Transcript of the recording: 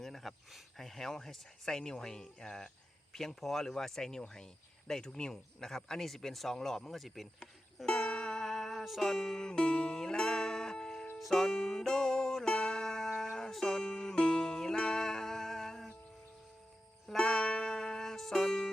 นะครับ ให้แฮวให้ใส่นิ้วให้ เพียงพอหรือว่าใส่นิ้วให้ได้ทุกนิ้วนะครับ อันนี้สิเป็นสองรอบมันก็สิเป็น ลาซอนมีลาซอนโดลา ซอนมีลา ลา ซอน